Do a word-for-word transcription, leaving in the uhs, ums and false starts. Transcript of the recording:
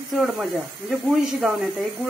चड मजा, म्हणजे गुळीशी जावन येता. एक गुळ.